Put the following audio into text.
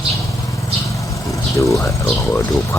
ดูฮะโอ้โหดูคว